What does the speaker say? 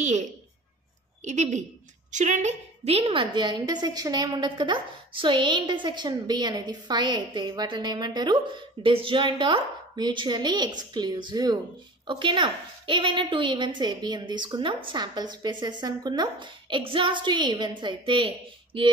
ఏ, ఇది బి. చూడండి, దీని మధ్య ఇంటర్సెక్షన్ ఏమి ఉండదు కదా. So A intersection B అనేది 5 అయితే వాటిని ఏమంటారు? Disjoint are mutually exclusive. ఓకేనా? ఏవైనా two events AB అని తీసుకుందాం, శాంపుల్ స్పేసెస్ అనుకుందాం. ఎగ్జాస్టివ్ ఈవెంట్స్ అయితే ఏ